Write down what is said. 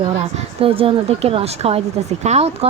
ওরা। তো এই জন্য ওদেরকে রস খাওয়াই দিতেছি, খাও।